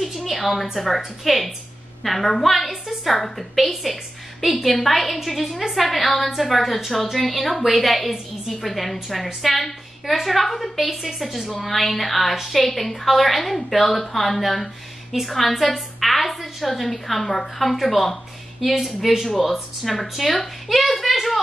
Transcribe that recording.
Teaching the elements of art to kids. Number one is to start with the basics. Begin by introducing the 7 elements of art to children in a way that is easy for them to understand. You're going to start off with the basics such as line, shape, and color, and then build upon them, these concepts, as the children become more comfortable. Use visuals. So number two, use visuals!